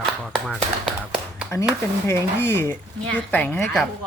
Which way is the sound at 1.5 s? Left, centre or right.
Left.